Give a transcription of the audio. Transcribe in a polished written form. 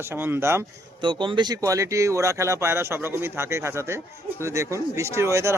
সেমন দাম। তো কম বেশি কোয়ালিটি, ওরা খেলা পায়রা সব রকমই থাকে খাঁচাতে। তো দেখুন বৃষ্টির ওয়েদার।